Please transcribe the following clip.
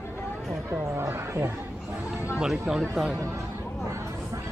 At yeah, balik na ulit tayo.